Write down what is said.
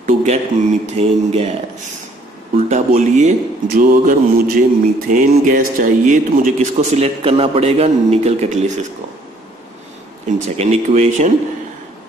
To get methane gas. उल्टा बोलिए, जो अगर मुझे मीथेन गैस चाहिए तो मुझे किसको सिलेक्ट करना पड़ेगा? निकल कैटलिसिस को। In second equation.